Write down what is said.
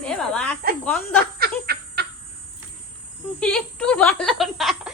এ বাবা, কি গন্ধ, একটু ভালো না।